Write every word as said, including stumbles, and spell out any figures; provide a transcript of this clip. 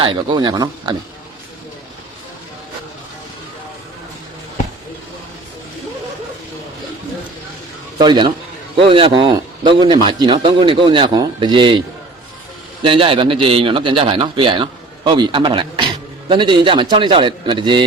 ရတော့ကိုညခွန်နော်အဲ့ပြီ sorry ပြန်နော်ကိုညခွန်သုံးခုနှစ်မှာကြည့်နော်သုံးခုနှစ်ကိုညခွန်တစ်ကြိမ်ပြန်ကြရတော့နှစ်ကြိမ်နော်ပြန်ကြထားနော်တွေ့ရနော်ဟုတ်ပြီအမှတ်ထားလိုက်တော့နှစ်ကြိမ်ကြမှာခြောက်နှစ်ခြောက်လေတစ်ကြိမ်။